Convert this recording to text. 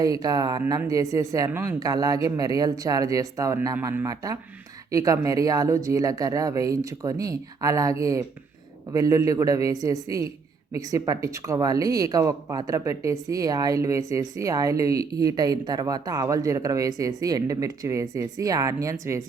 ఇక అన్నం చేసేసాను. ఇంకా అలాగే మిరియాల చారు చేస్తూ ఉన్నామన్నమాట. ఇక మిరియాలు జీలకర్ర వేయించుకొని అలాగే వెల్లుల్లి కూడా వేసేసి మిక్సీ పట్టించుకోవాలి. ఇక ఒక పాత్ర పెట్టేసి ఆయిల్ వేసేసి, ఆయిల్ హీట్ అయిన తర్వాత ఆవాలు జీలకర్ర వేసేసి, ఎండుమిర్చి వేసేసి, ఆనియన్స్ వేసి.